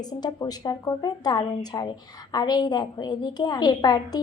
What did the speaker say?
বেসিনটা পরিষ্কার করবে, দারুণ ছাড়ে। আর এই দেখো এদিকে পেপার দিয়ে।